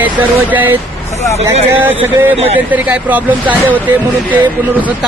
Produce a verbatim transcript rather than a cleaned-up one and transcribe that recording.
दरवाजे आहेत, याच्या सगळे मध्यंतरी काही प्रॉब्लेम झाले होते म्हणून ते पुनर्वसन.